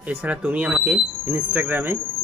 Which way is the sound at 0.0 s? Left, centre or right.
Centre.